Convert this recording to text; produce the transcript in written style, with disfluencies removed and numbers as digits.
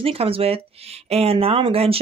It comes with. And now I'm going to